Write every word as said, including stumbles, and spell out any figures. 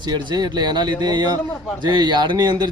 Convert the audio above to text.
Shade છે, એટલે એના લીધે અહીંયા જે યાર્ડની અંદર.